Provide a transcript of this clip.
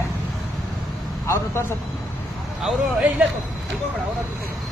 ಅವ್ರನ್ನ ತೋರ್ಸಪ್ಪ. ಅವರು ಏ ಇಲ್ಲ, ತೋರ್ಸು. ಅಲ್ಲಿ ಹೋಗ್ಬೇಡ, ಅವ್ರ ಹತ್ರ.